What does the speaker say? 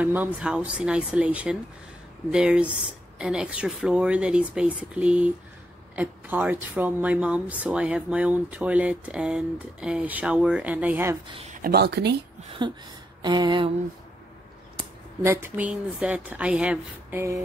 My mom's house in isolation. There's an extra floor that is basically apart from my mom, so I have my own toilet and a shower, and I have a balcony. That means that I have a